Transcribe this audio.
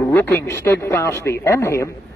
Looking steadfastly on him.